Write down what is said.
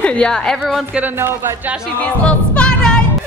Yeah, everyone's going to know about Joshy B's little spa night.